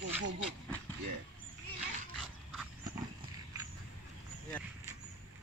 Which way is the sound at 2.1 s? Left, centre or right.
Centre.